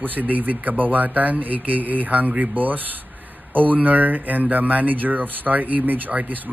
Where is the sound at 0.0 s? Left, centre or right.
Right.